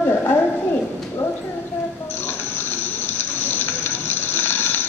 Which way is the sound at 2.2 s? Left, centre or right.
Left.